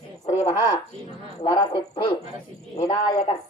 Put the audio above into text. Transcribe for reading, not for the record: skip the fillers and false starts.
Shri Maha Varasiddhi Vinayaka.